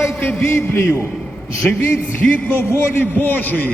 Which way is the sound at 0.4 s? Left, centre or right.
Left.